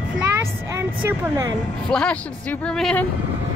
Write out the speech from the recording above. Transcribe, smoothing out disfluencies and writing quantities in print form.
Flash and Superman. Flash and Superman?